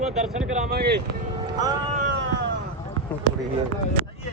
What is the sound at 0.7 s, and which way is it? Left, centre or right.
Speech, right.